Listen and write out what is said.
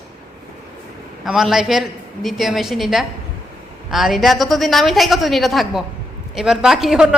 আমার লাইফের দ্বিতীয় মেশিন এটা। আর এটা যতদিন আমি থাকি ততদিন এটা থাকবো। এবার বাকি অন্য।